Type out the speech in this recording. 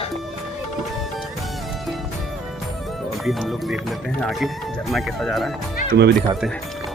तो अभी हम लोग देख लेते हैं आगे झरना कैसा जा रहा है, तुम्हें भी दिखाते हैं।